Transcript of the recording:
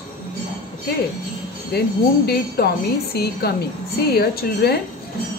Okay. Then whom did Tommy see coming? See here, children.